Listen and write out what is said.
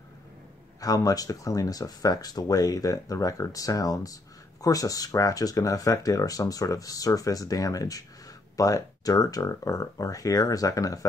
How much the cleanliness affects the way that the record sounds. Of course, a scratch is going to affect it or some sort of surface damage, but dirt or hair, is that going to affect?